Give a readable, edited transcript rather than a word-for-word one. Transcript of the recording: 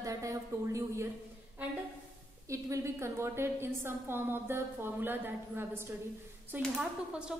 That I have told you here, and it will be converted in some form of the formula that you have studied. So you have to first of